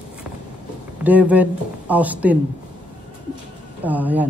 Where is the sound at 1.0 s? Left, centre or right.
Centre.